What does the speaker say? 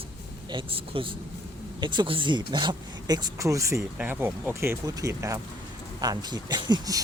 Exclusive นะครับ Exclusive นะครับผม โอเค พูดผิดนะครับ อ่านผิด